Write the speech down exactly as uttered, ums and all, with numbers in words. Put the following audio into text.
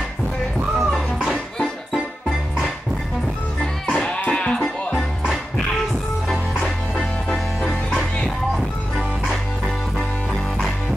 Выше. Да, вот.